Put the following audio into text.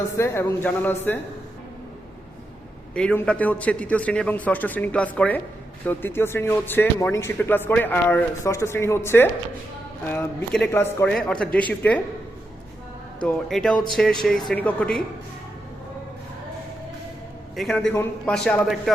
আছে এবং জানালা আছে। এই রুমটাতে হচ্ছে তৃতীয় শ্রেণী এবং ষষ্ঠ শ্রেণী ক্লাস করে। তো তৃতীয় শ্রেণী হচ্ছে মর্নিং শিফটে ক্লাস করে, আর ষষ্ঠ শ্রেণী হচ্ছে বিকেলে ক্লাস করে, অর্থাৎ ডে শিফটে। তো এটা হচ্ছে সেই শ্রেণীকক্ষটি। এখানে দেখুন পাশে আলাদা একটা।